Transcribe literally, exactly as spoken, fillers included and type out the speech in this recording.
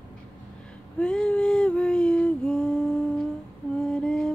Wherever you go, whatever.